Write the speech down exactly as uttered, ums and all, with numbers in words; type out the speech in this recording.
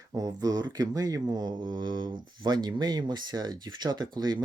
О, в руки миємо, е, в ванні миємося. Дівчата, коли